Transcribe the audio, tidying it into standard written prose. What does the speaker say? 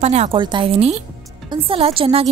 ಹಾಕೊಳ್ತಾ ಇದ್ದೀನಿ. ಒಂದ್ಸಲ ಚೆನ್ನಾಗಿ.